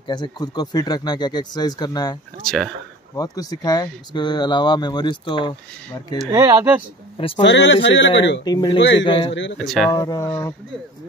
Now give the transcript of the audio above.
कैसे खुद को फिट रखना है, क्या क्या एक्सरसाइज करना है। बहुत कुछ सीखा है। उसके अलावा मेमोरीज तो भर के। आदर्श। टीम बिल्डिंग सीखा है। और।